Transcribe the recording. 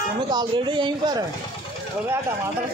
Sumit already यहीं पर है। और टमाटर।